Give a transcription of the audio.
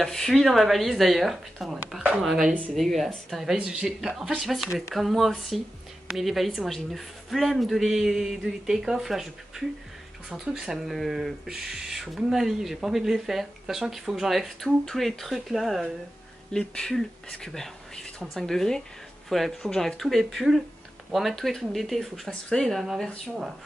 A fui dans ma valise d'ailleurs. Putain, j'en ai partout dans la valise, c'est dégueulasse. Putain, les valises, en fait, je sais pas si vous êtes comme moi aussi, mais les valises, moi j'ai une flemme de les take off là, je peux plus. Genre, c'est un truc, ça me. Je suis au bout de ma vie, j'ai pas envie de les faire. Sachant qu'il faut que j'enlève tout, tous les trucs là, les pulls, parce que bah, il fait 35 degrés. Faut que j'enlève tous les pulls pour remettre tous les trucs d'été. Faut que je fasse, vous savez, l'inversion là.